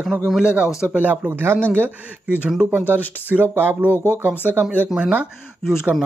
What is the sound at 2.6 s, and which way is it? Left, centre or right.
Speech, left.